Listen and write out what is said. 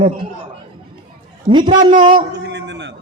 मित्रांनो.